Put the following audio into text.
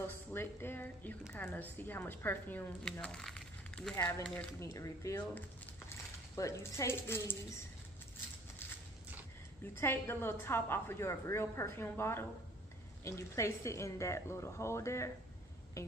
Slit there, you can kind of see how much perfume, you know, you have in there if you need to refill. But you take these, you take the little top off of your real perfume bottle and you place it in that little hole there, and